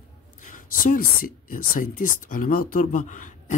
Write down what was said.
Soil scientists، علماء التربة.